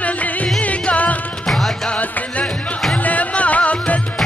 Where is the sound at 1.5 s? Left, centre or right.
Centre.